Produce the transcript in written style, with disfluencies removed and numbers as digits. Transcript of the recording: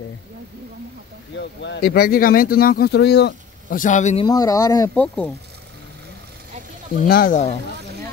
Y prácticamente no han construido, o sea, vinimos a grabar hace poco. Y nada.